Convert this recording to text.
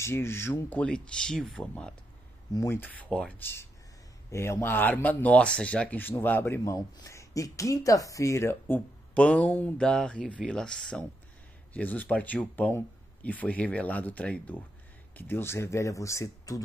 Jejum coletivo, amado, muito forte. É uma arma nossa, já que a gente não vai abrir mão. E quinta-feira, o pão da revelação. Jesus partiu o pão e foi revelado o traidor. Que Deus revele a você tudo.